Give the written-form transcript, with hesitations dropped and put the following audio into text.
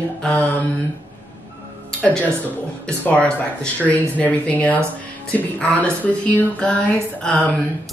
Adjustable as far as like the strings and everything else. To be honest with you guys,